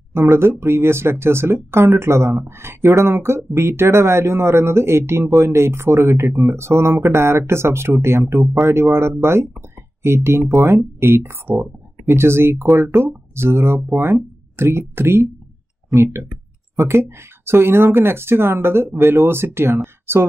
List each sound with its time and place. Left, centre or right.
0.1 s speech: right
15.9 s speech: right